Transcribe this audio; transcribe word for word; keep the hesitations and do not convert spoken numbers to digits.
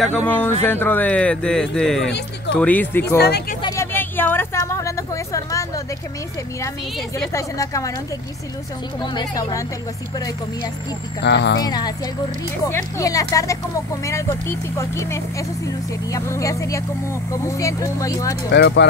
Como un centro de, de, de turístico. Turístico. ¿Y sabe que estaría bien? Y ahora estábamos hablando con eso Armando, de que me dice, mira, me dice, yo le estaba diciendo a Camarón que aquí sí luce un, como un restaurante, algo así, pero de comidas típicas, Ajá. caseras, así algo rico. Y en las tardes como comer algo típico, aquí me, eso sí luciría, porque ya sería como, como un centro turístico. Pero para